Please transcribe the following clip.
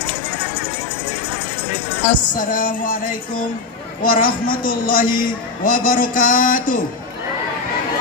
Assalamualaikum warahmatullahi wabarakatuh.